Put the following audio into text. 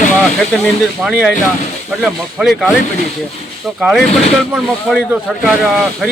ખેતરની અંદર પાણી આવેલા એટલે મગફળી કાળી પડી છે. તો કાળી પડી પણ મગફળી તો સરકાર ખરીદ.